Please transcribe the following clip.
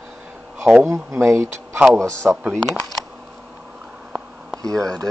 Homemade power supply. Here it